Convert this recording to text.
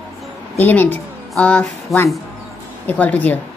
Element of 1 equal to 0.